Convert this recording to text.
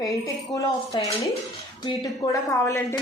Wait ఎక్కువలో వస్తాయండి. వీటికి కూడా కావాలంటే.